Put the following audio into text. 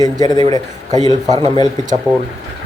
ജനതയുടെ കയ്യിൽ ഭരണമേൽപ്പിച്ചപ്പോൾ.